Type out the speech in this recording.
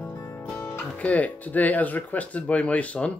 Okay, today, as requested by my son,